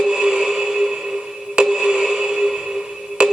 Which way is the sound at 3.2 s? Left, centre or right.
Right.